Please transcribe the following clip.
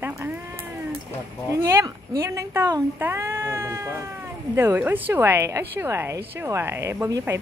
ສາມ ຍິ້ມ ຍິ້ມ ໜຶ່ງ ສອງ ສາມ ໂດຍ ໂອ້ຍ ສວຍ ໂອ້ຍ ສວຍ ສວຍ ບໍ່ມີໃຜ.